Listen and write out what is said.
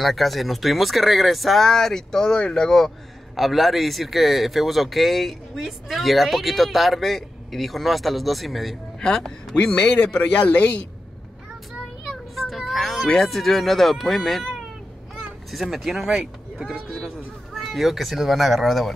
La casa y nos tuvimos que regresar y todo y luego hablar y decir que if it was okay. We still made Llegar poquito it. Tarde y dijo no hasta las 2:30. Huh? We made it, pero ya late. Still counts. We had to do another appointment. Sí se metieron, right? ¿Tú crees que sí los Digo que sí los van a agarrar de volada.